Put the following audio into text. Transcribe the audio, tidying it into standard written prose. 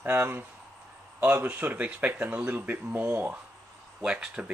I was sort of expecting a little bit more wax to be